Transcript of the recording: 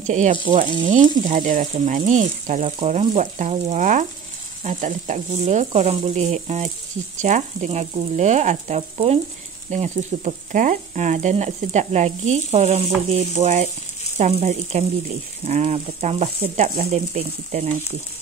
Cik Ya buat ni dah ada rasa manis. Kalau korang buat tawar, tak letak gula, korang boleh cicah dengan gula ataupun dengan susu pekat. Dan nak sedap lagi, korang boleh buat sambal ikan bilis. Bertambah sedaplah lempeng kita nanti.